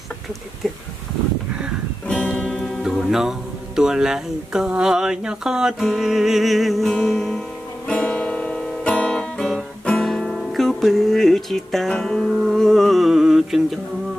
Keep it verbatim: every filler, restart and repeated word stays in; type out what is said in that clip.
Đồ nó tua lại có nhỏ khó thư cứ bự chỉ tao chẳng cho.